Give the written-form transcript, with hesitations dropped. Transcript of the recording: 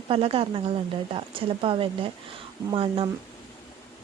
പല കാരണങ്ങളുണ്ട് കേട്ടോ. ചിലപ്പോൾ അവന്റെ മണം.